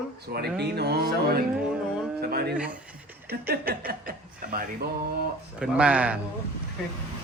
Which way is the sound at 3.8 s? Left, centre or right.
Right.